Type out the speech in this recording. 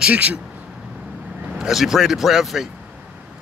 Teach you as he prayed the prayer of faith.